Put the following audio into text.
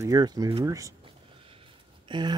The earth movers.